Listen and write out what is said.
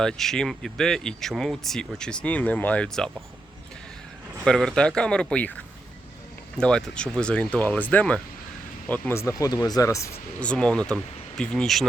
Чим іде і чому ці очисні не мають запаху. Перевертаю камеру, поїхав. Давайте, щоб ви зорієнтувались, де ми. От ми знаходимося зараз, зумовно, там північно.